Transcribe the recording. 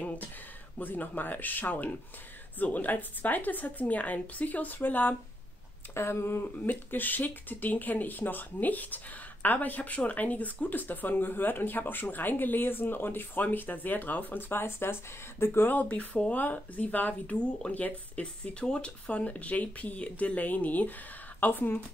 Muss ich nochmal schauen. So, und als zweites hat sie mir einen Psychothriller mitgeschickt. Den kenne ich noch nicht, aber ich habe schon einiges Gutes davon gehört und ich habe auch schon reingelesen und ich freue mich da sehr drauf. Und zwar ist das The Girl Before, sie war wie du und jetzt ist sie tot von J.P. Delaney. Auf dem